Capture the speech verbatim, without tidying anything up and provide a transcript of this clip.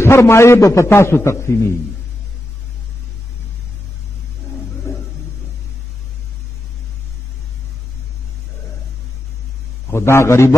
سرمایې به په تاسو تقسیمېږي. خو دا غریبان.